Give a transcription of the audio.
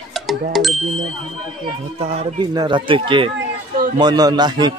दाल बिना भात के भतार बिना रात के मन नाही।